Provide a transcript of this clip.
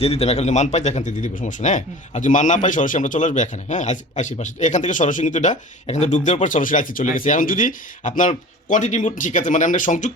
দিয়ে দিতাম। এখন যদি মান পাই এখান থেকে দিয়ে দিব, সমস্যা নেই। হ্যাঁ, আর যদি মান না পাই সরাসরি আমরা চলে আসবো এখানে। হ্যাঁ, আইসির পাশে এখান থেকে সরাসরি কিন্তু এটা এখান থেকে ডুব দেওয়ার পর সরাসরি আইসি চলে গেছে। এখন যদি আপনার কোয়ান্টিটি ঠিক আছে, মানে আপনার সংযুক্ত।